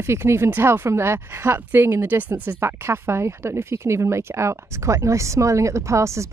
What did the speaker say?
If you can even tell from there, that thing in the distance is that cafe. I don't know if you can even make it out. It's quite nice smiling at the passers-by.